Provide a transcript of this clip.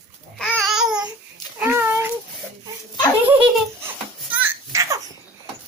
Hi.